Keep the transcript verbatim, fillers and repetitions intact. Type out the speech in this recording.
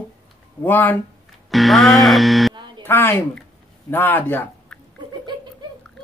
One. Time. Nadia.